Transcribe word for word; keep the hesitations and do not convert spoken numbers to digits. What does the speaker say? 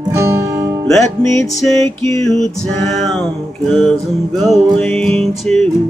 Let me take you down, 'cause I'm going to.